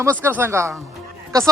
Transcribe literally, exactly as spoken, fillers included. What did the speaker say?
नमस्कार सांगा. कसं?